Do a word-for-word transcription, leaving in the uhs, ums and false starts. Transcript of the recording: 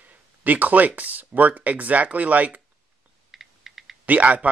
The clicks work exactly like the iPod.